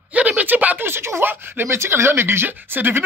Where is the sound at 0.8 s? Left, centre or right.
Right.